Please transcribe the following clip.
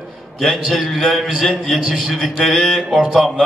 Gençlerimizin yetiştirdikleri ortamlar.